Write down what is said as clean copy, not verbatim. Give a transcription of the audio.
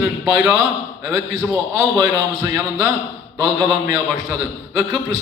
Bayrağı, evet, bizim o al bayrağımızın yanında dalgalanmaya başladı. Ve Kıbrıs